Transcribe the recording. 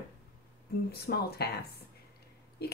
Small tasks. You